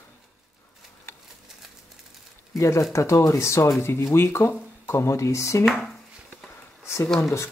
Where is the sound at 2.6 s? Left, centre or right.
Left.